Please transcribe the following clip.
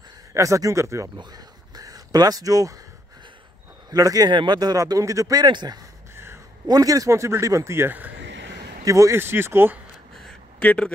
ऐसा क्यों करते हो आप लोग? प्लस जो लड़के हैं, मर्द हज़रात, उनके जो पेरेंट्स हैं, उनकी रिस्पॉन्सिबिलिटी बनती है कि वो इस चीज़ को केटर।